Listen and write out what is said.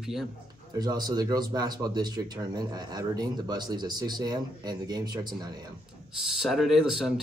p.m. There's also the girls basketball district tournament at Aberdeen. The bus leaves at 6 a.m. and the game starts at 9 a.m. Saturday the 17th.